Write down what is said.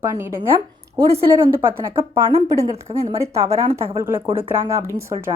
பண்ணிவிடுங்க. ஒரு சிலர் வந்து பார்த்தோன்னாக்கா பணம் பிடுங்கிறதுக்காக இந்த மாதிரி தவறான தகவல்களை கொடுக்குறாங்க அப்படின்னு சொல்கிறாங்க.